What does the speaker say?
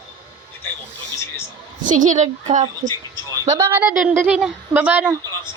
Sige, nagkapit. Baba ka na dun, dali na. Baba na.